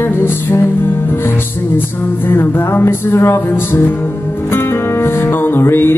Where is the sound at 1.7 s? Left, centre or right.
Left.